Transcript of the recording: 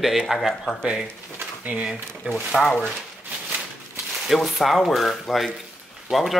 Today I got parfait and it was sour. It was sour. Like, why would you all